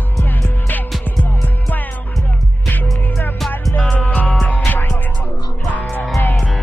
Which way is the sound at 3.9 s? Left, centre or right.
Left.